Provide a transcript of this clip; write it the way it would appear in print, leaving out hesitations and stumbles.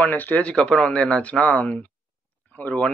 ஸ்டேஜுக்கு அப்புறம் வந்து என்னாச்சுன்னா, ஒரு 1